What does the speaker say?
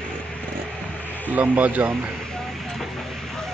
लंबा जाम है।